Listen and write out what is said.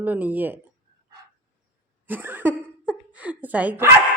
நீயே. சைக்கிள்.